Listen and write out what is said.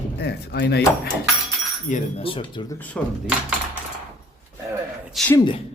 Evet, aynayı yerinden söktürdük. Sorun değil. Evet, şimdi.